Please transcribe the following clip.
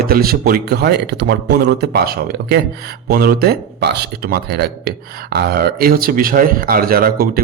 45-এ পরীক্ষা হয়, এটা তোমার 15-তে পাস হবে। ওকে, 15-তে পাস, একটু মাথায় রাখবে। আর এই হচ্ছে বিষয়। আর যারা কবিতা